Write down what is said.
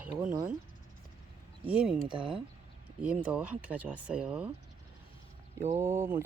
요거는 EM입니다. EM도 함께 가져왔어요. 요.